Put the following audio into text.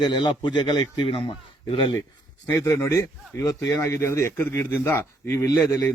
ಎಲ್ಲ ಪೂಜೆಗೆಲ್ಲ ಇಕ್ತೀವಿ ನಮ್ಮ ಇದರಲ್ಲಿ. ಸ್ನೇಹಿತರೆ ನೋಡಿ, ಇವತ್ತು ಏನಾಗಿದೆ ಅಂದ್ರೆ ಎಕ್ಕದ ಗಿಡದಿಂದ ಈ ವಿಳ್ಯದೆಲೆ.